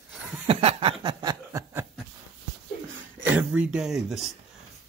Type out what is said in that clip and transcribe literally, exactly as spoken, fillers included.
Every day, this.